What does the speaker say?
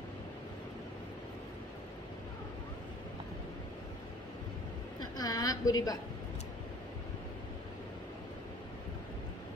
Buriba.